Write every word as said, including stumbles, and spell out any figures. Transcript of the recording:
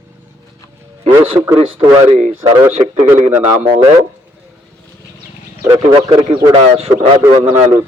యేసుక్రీస్తు వారి సర్వశక్తి కలిగిన నామంలో ప్రతి ఒక్కరికి కూడా శుభాభివందనాలు.